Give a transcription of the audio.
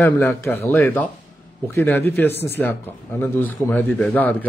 كاملة هكا غليظة، وكاين هذه فيها السلسلة هكا. أنا ندوز لكم هذه بعدا. هاد.